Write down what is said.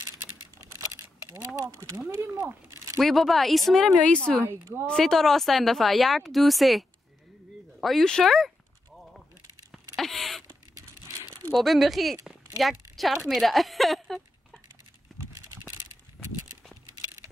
کجا می‌ریم ما؟ وی بابا، ایسو می‌رم یا ایسو؟ سه تا راسته این دفعه. یک، دو، سه. Are you sure? بابیم بخی یک چرخ می‌ره.